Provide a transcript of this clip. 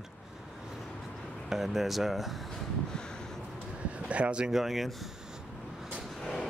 And there's a housing going in.